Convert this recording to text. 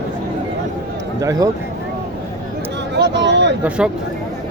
যাই হোক দর্শক।